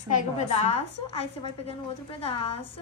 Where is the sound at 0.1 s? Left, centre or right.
Centre.